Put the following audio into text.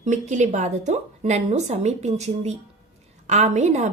మిక్కిలి బాధతో నన్ను సమీపించింది. ఆమె నా